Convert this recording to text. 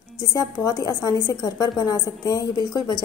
जिसे आप बहुत ही आसानी से घर पर बना सकते हैं। ये बिल्कुल बाजार